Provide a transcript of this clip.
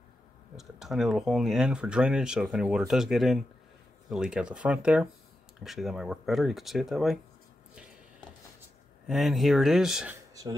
It's got a tiny little hole in the end for drainage, so if any water does get in, it'll leak out the front there. Actually, that might work better. You can see it that way. And here it is. So